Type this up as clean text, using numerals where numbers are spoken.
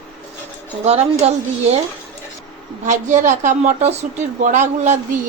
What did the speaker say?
গরম জল দিয়ে ভাজিয়ে রাখা মটরশুঁটির বড়াগুলা দিয়ে।